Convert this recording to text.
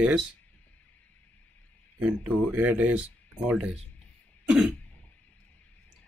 Dash into A dash whole dash.